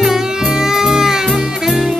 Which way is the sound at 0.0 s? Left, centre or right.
Centre.